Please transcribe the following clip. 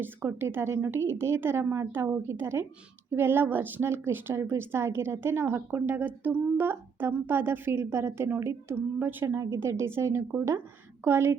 ಕೊಟ್ಟಿದ್ದಾರೆ ನೋಡಿ, ಇದೇ ಥರ ಮಾಡ್ತಾ ಹೋಗಿದ್ದಾರೆ. ಇವೆಲ್ಲ original crystal beads ಆಗಿರುತ್ತೆ. ನಾವು ಹಾಕ್ಕೊಂಡಾಗ ತುಂಬ ತಂಪಾದ ಫೀಲ್ ಬರುತ್ತೆ ನೋಡಿ. ತುಂಬ ಚೆನ್ನಾಗಿದೆ ಡಿಸೈನು ಕೂಡ, ಕ್ವಾಲಿಟಿ.